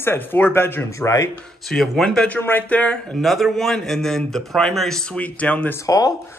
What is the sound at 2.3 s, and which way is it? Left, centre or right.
Speech, left.